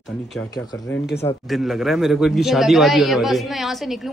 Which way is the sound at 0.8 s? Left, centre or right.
Left.